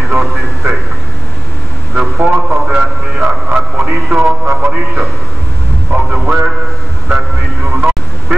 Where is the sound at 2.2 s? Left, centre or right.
Centre.